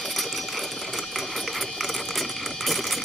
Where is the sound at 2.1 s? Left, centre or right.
Centre.